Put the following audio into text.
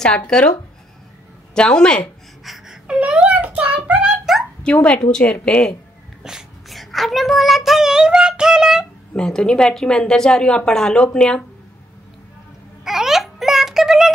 Start करो। जाऊं मैं? नहीं, आप चेयर पर बैठो। क्यों बैठूं चेयर पे? आपने बोला था यही बैठना। मैं तो नहीं बैठ रही, मैं अंदर जा रही हूँ, आप पढ़ा लो अपने आप। अरे मैं आपके बिना।